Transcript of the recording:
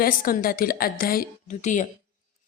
स्कंदातील अध्याय द्वितीय.